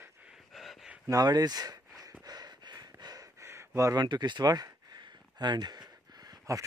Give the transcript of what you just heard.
Nowadays Warwan to Kishtwar, and after